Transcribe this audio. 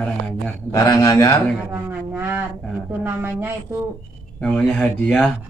Karanganyar. Karanganyar. Karanganyar. Nah. Itu namanya itu Namanya hadiah.